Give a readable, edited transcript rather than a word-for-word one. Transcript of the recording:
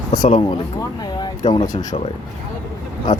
আসসালামু আলাইকুম, কেমন আছেন সবাই?